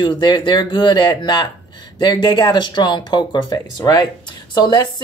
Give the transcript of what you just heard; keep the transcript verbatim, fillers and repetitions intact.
They're, they're good at not, they they got a strong poker face, right? So let's see.